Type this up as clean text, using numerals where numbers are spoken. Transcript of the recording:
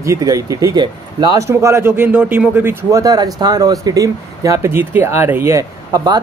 जीत गई थी, ठीक है। लास्ट मुकाबला जो कि इन दोनों टीमों के बीच हुआ था, राजस्थान रॉयल्स की टीम यहाँ पे जीत के आ रही है। अब बात